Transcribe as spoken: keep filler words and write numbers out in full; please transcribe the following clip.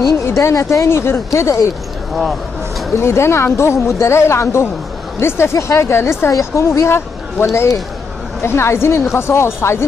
إدانة تاني غير كده إيه؟ آه الإدانة عندهم والدلائل عندهم، لسه في حاجة لسه هيحكموا بيها ولا إيه؟ إحنا عايزين القصاص، عايزين.